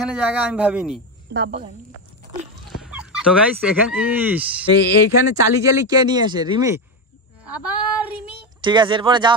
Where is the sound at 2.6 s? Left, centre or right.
Centre.